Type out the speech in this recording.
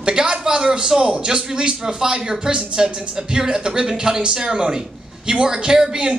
The godfather of soul, just released from a 5-year prison sentence, appeared at the ribbon-cutting ceremony. He wore a Caribbean